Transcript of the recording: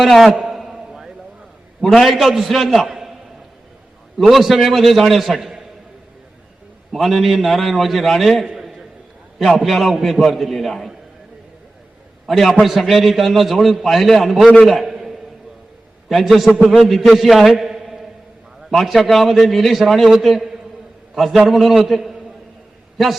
आहात. पुन्हा एकदा दुसऱ्यांदा लोकसभेमध्ये जाण्यासाठी माननीय नारायणरावजी राणे हे आपल्याला उमेदवार दिलेले आहेत आणि आपण सगळ्यांनी त्यांना जवळून पाहिले, अनुभवलेलं आहे. त्यांचे सुपुत्र नितेशही आहेत. मागच्या काळामध्ये निलेश राणे होते, खासदार म्हणून होते. या.